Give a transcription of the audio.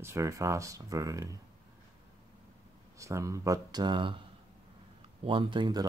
It's very fast, very slim. But one thing that